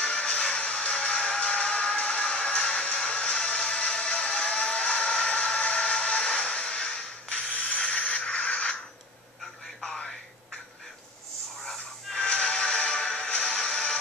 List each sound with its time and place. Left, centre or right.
0.0 s music: left
9.8 s music: centre
11.6 s a sound: centre
12.3 s music: left